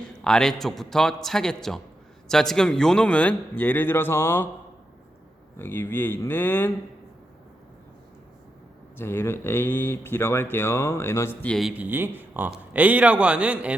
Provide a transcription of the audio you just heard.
아래쪽부터 차겠죠. 자, 지금 요 놈은 예를 들어서 여기 위에 있는, 자, 얘를 A, B라고 할게요. 에너지 D, A, B. A라고 하는